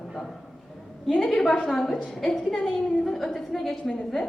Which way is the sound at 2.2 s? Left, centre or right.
Centre.